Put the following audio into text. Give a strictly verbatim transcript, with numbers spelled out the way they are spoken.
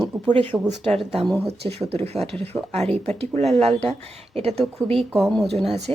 উপরে সবুজটার দামও হচ্ছে সতেরোশো আঠারোশো। আর এই পার্টিকুলার লালটা, এটা তো খুবই কম ওজন আছে।